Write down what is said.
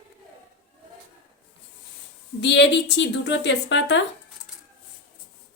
দিয়ে দিচ্ছি দুটো তেজপাতা।